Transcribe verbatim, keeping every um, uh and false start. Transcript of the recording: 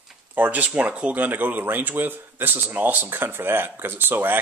or just want a cool gun to go to the range with, this is an awesome gun for that because it's so accurate.